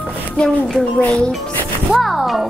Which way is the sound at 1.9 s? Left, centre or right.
Centre.